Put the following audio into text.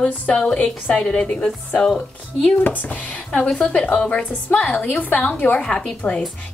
Was so excited. I think that's so cute. Now we flip it over. It's a smile. You found your happy place.